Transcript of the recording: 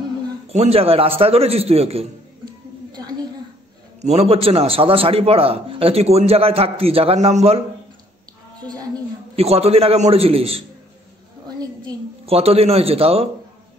কোন জায়গায়? রাস্তায় ধরেছিস তুই ওকে? জানি না। মনে পড়ছে না? সাদা শাড়ি পরা। আচ্ছা, তুই কোন জায়গায় থাকতি? জায়গার নাম বল। জানি না। তুই কতদিন আগে মরেছিলিস? অনেক দিন। কতদিন হয়েছে তাও?